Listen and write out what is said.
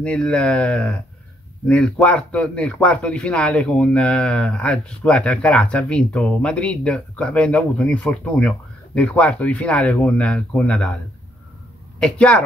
Nel quarto di finale con scusate, Alcaraz ha vinto Madrid avendo avuto un infortunio nel quarto di finale con Nadal. È chiaro.